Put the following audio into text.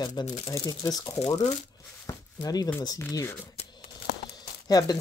Have been, I think this quarter, not even this year, have been